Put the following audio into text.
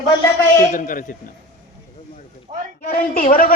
बनलं काय? कीर्तन करायचं ना. गॅरंटी, बरोबर.